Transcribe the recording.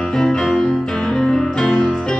(no speech)